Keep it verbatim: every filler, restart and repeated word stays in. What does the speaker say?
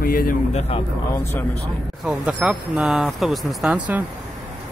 Мы едем в Дахаб, а он в Шарм-эль-Шейх. Ехал в Дахаб на автобусную станцию.